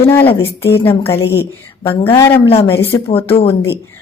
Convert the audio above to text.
యోజనాల విస్తీర్ణం కలిగి బంగారంలా మెరిసిపోతూ ఉంది.